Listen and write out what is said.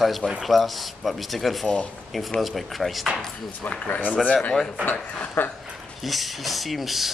By class, but mistaken for influenced by Christ. Influenced by Christ. Remember that, boy? He seems.